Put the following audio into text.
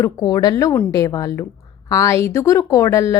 కోడళ్ళు ఉండేవాళ్ళు. ఆ ఐదుగురు కోడళ్ళ.